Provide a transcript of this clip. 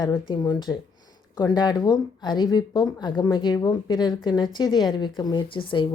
63. கொண்டாடுவோம், அறிவிப்போம், அகமகிழ்வோம், பிறருக்கு நற்செய்தி அறிவிக்க முயற்சி செய்வோம்.